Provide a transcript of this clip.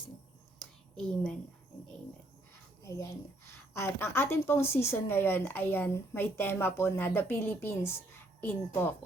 Amen and amen. Ayan. At ang atin pong season ngayon, ayan, may tema po na The Philippines in Focus.